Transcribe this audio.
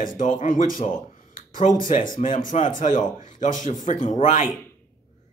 Dog. I'm with y'all. Protest, man. I'm trying to tell y'all. Y'all should freaking riot.